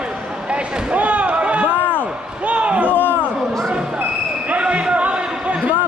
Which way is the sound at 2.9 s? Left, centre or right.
Left.